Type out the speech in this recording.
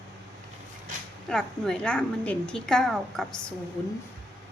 หลักหน่วยล่างมันเด่นที่9กับ0